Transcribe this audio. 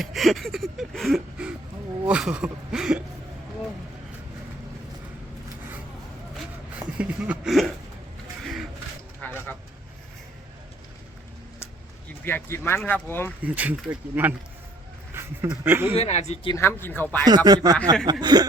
โอ้ ถ่ายแล้วครับ กินเปียกกินมันครับผม กินเพื่อกินมัน มื้ออื่นอาจจะกินห้ำกินข้าวไปครับคิดว่า